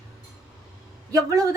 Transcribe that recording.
எவ்வளவு.